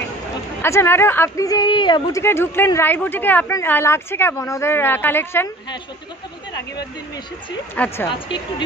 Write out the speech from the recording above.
আচ্ছা ম্যাডাম, আপনি যে এই বুটিকে ঢুকলেন, রাই বুটিকে, আপনার লাগছে কেমন ওদের কালেকশন? হ্যাঁ, সত্যি কথা বলতে এর আগেও একদিন আমি এসেছি। আচ্ছা। আজকে একটু।